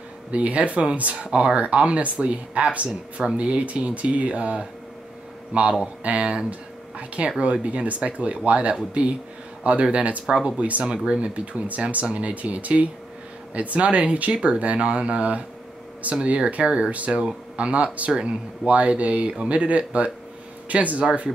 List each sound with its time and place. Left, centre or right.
0.3 s speech: right
7.4 s speech: right
14.3 s speech: right
14.6 s speech: right